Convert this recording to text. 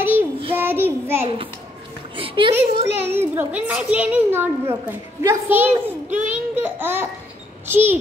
Very, very well. His plane is broken. My plane is not broken. He is doing a cheat.